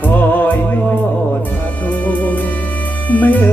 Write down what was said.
คอยยอดพระทู ไม่